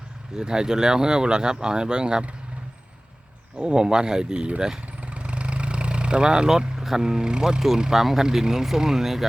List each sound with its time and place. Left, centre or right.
0.3 s speech: centre
3.6 s speech: centre